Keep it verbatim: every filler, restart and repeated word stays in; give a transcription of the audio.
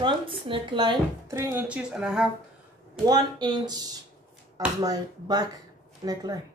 Front neckline three inches, and I have one inch as my back neckline.